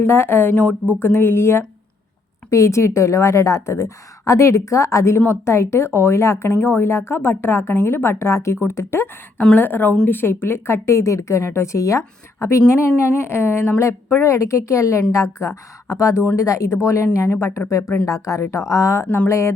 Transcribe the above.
Not ബുക്കിൽ നിന്ന് വലിയ പേജ് കിട്ടുമല്ലോ വരടാത്തത്, അതെടുക്കുക. അതിൽ മൊത്തമായിട്ട് ഓയിലാക്കണമെങ്കിൽ ഓയിലാക്കുക, ബട്ടർ ആക്കണമെങ്കിൽ ബട്ടർ ആക്കി കൊടുത്തിട്ട് നമ്മൾ റൗണ്ട് ഷേപ്പിൽ കട്ട് ചെയ്തെടുക്കുകയാണ് കേട്ടോ ചെയ്യുക. അപ്പോൾ ഇങ്ങനെയാണ് ഞാൻ നമ്മളെപ്പോഴും ഇടയ്ക്കൊക്കെയല്ലേ ഉണ്ടാക്കുക. അപ്പോൾ അതുകൊണ്ട് ഇതുപോലെയാണ് ഞാൻ ബട്ടർ പേപ്പർ ഉണ്ടാക്കാറ് കേട്ടോ. നമ്മൾ.